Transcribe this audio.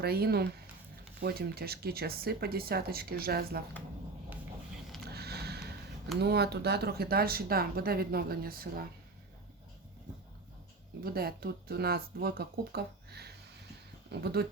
Україну. Потім тяжкі часи по десяточки жезлов. Ну, а туди трохи далі, да, буде відновлення села. Буде. Тут у нас двойка кубків. Будуть.